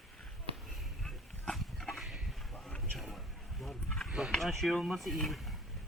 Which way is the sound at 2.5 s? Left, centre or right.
Centre.